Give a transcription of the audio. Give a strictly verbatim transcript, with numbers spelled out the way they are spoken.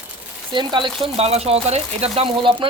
Same collection বালা সহকারে। এটার দাম হলো আপনার।